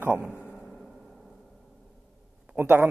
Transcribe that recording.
Kommen. Und daran